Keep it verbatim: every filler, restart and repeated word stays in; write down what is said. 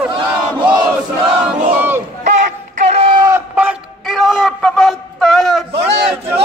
सलाम हो, सलाम हो। मत करो, मत गिरो, मत।